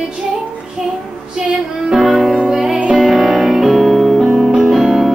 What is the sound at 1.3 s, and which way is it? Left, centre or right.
Music, centre.